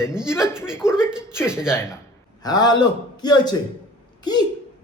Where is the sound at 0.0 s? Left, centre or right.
Centre.